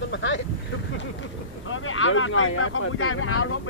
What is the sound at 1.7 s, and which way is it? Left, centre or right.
Speech, left.